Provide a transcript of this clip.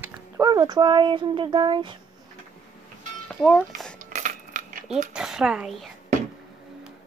It's worth a try, isn't it, guys? Worth a try.